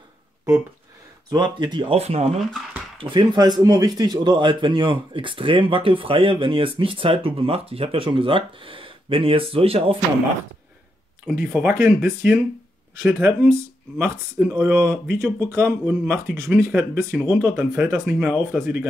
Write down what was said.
Bup. So habt ihr die Aufnahme. Auf jeden Fall ist immer wichtig, oder halt, wenn ihr extrem wackelfreie, wenn ihr es nicht Zeitlupe macht, ich habe ja schon gesagt, wenn ihr jetzt solche Aufnahmen macht und die verwackeln ein bisschen, shit happens, macht's in euer Videoprogramm und macht die Geschwindigkeit ein bisschen runter, dann fällt das nicht mehr auf, dass ihr die